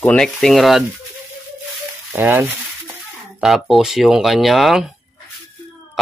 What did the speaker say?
Connecting rod. Ayan. Tapos yung kanyang